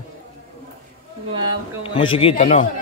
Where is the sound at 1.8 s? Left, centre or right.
Centre.